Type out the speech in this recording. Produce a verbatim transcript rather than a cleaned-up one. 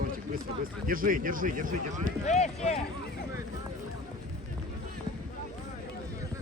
Быстро, быстро. Держи, держи, держи, держи. Вище!